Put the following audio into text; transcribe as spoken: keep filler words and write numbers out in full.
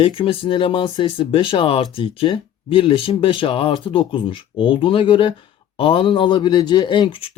B kümesinin eleman sayısı beş A artı iki, birleşim beş A artı dokuzmuş. Olduğuna göre A'nın alabileceği en küçük